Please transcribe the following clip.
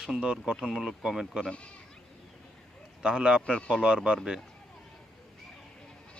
সুন্দর গঠনমূলক কমেন্ট করেন, তাহলে আপনার ফলোয়ার বাড়বে।